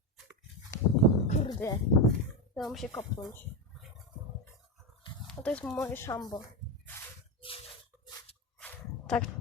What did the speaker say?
Kurde. Dało mi się kopnąć. A to jest moje szambo. Tak.